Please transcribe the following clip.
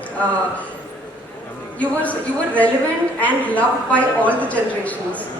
You were relevant and loved by all the generations.